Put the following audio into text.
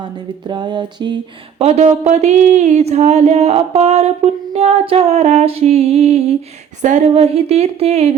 वित्रायाची. पदोपदी झाल्या अपार पुण्याच्या राशी. सर्व ही तीर्थे.